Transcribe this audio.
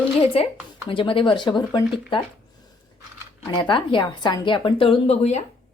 घ्यायचे, म्हणजे मग ते वर्षभर पण टिकतात. आणि आता हे सांडगे आपण तळून बघूया.